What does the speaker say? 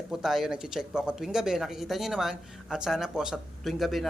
Po tayo, nagche-check po ako tuwing gabi, nakikita niyo naman, at sana po sa tuwing gabi na.